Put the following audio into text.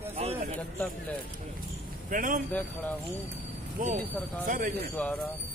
जनता flat मैं खड़ा हूँ। दिल्ली सरकार के द्वारा।